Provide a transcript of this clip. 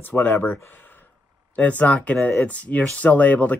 It's whatever. It's not gonna, you're still able to